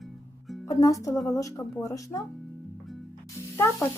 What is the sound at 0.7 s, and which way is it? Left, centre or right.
Speech, left.